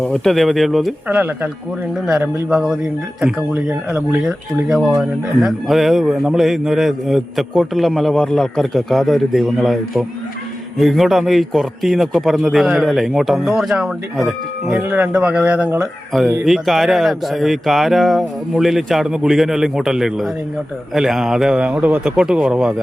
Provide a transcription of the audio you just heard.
ഒറ്റ ദേവതയുള്ളത്? അല്ല, കൽക്കൂറുണ്ട്, നരമ്പിൽ ഭഗവതി ഉണ്ട്, തെക്കൻ ഗുളിക, അല്ല ഗുളിക ഭവാനുണ്ട്. അതായത് നമ്മൾ ഇന്നുവരെ തെക്കോട്ടുള്ള മലബാറിലെ ആൾക്കാർക്ക് കേൾക്കാത്ത ഒരു ദൈവങ്ങളാണ് ഇപ്പം ഇങ്ങോട്ടാണ് ഈ കൊറത്തി എന്നൊക്കെ പറയുന്ന ദൈവങ്ങളല്ലേ ഇങ്ങോട്ടാണ്. കൊണ്ടൂർ ചാമുണ്ടി, ഇങ്ങനെയുള്ള രണ്ട് വകഭേദങ്ങള്. അതെ, ഈ കാര മുള്ളിൽ ചാടുന്ന ഗുളികനും എല്ലാം ഇങ്ങോട്ടല്ലേ ഉള്ളത്? ഇങ്ങോട്ട് അല്ലേ? അതെ, അങ്ങോട്ട് തെക്കോട്ട് കുറവാ അത്.